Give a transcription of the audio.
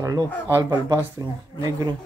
La loc, alb, albastru, negru.